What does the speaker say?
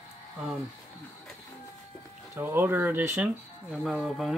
So older edition of My Little Pony.